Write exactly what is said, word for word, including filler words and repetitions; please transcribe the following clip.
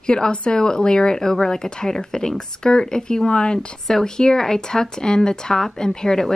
You could also layer it over like a tighter fitting skirt if you want. So here I tucked in the top and paired it with